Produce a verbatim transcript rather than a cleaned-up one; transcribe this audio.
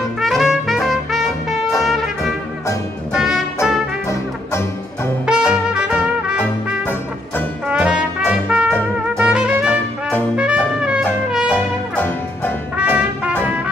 (no speech)